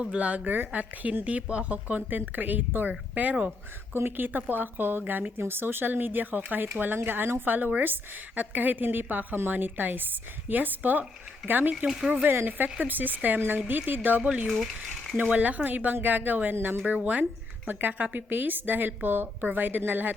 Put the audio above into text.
Vlogger at hindi po ako content creator. Pero kumikita po ako gamit yung social media ko kahit walang gaanong followers at kahit hindi pa ako monetize. Yes po, gamit yung proven and effective system ng DTW na wala kang ibang gagawin. Number one, magka-copy-paste dahil po provided na lahat.